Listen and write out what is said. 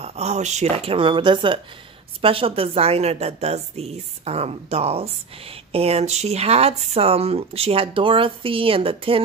Oh shoot, I can't remember. There's a special designer that does these dolls, and she had Dorothy and the Tin